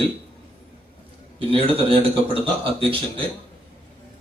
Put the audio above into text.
പിന്നീട് തിരഞ്ഞെടുക്കപ്പെടുന്ന അധ്യക്ഷന്റെ.